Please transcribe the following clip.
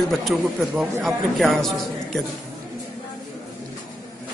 बच्चों को प्रतिभा आपने क्या?